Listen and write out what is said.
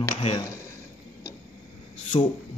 Hell. So.